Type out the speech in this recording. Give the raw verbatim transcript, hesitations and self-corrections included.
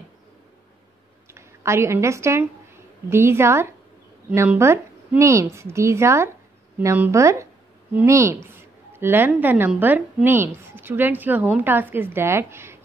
Are you understand? These are number names. These are number names. Learn the number names. Students, your home task is that.